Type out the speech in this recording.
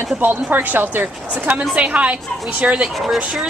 At the Baldwin Park Shelter. So come and say hi. We're sure